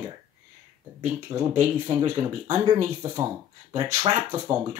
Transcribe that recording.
The big little baby finger is going to be underneath the foam. I'm going to trap the foam between.